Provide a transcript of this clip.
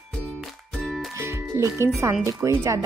लेकिन संडे को ही ज़्यादा।